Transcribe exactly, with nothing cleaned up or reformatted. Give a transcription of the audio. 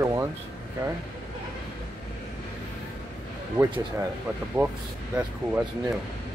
Ones, okay. Witches had it, but the books, that's cool, that's new.